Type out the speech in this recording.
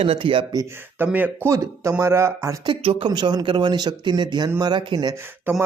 નથી આપવી. તમે ખુદ તમારા આર્થિક જોખમ સહન કરવાની શક્તિને ધ્યાનમાં રાખીને તમા.